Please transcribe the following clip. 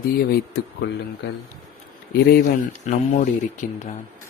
பதிய வைத்துக் கொள்ளுங்கள். இறைவன் நம்மோடு இருக்கின்றான்.